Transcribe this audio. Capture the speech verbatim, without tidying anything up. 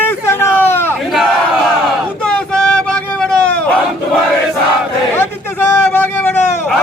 शिवसेना, उद्धव साहेब आगे बढ़ो, हम तुम्हारे साथ हैं. आदित्य साहेब आगे बढ़ो.